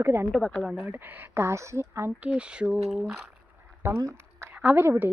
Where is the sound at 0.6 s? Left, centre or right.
Centre.